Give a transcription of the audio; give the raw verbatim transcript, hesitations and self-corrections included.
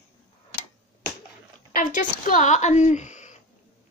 I've just got um.